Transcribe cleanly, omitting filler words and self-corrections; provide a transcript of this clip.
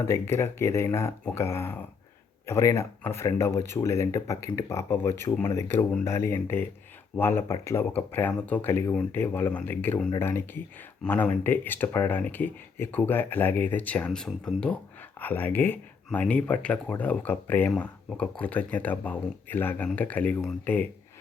దగ్గర ఏదైనా ఒక ఎవరైనా మన ఫ్రెండ్ అవ్వచ్చు, లేదంటే పక్కింటి పాప అవ్వచ్చు, మన దగ్గర ఉండాలి అంటే వాళ్ళ పట్ల ఒక ప్రేమతో కలిగి ఉంటే వాళ్ళు మన దగ్గర ఉండడానికి, మనం అంటే ఇష్టపడడానికి ఎక్కువగా ఎలాగైతే ఛాన్స్ ఉంటుందో, అలాగే మనీ పట్ల కూడా ఒక ప్రేమ, ఒక కృతజ్ఞతా భావం ఇలా కనుక కలిగి ఉంటే.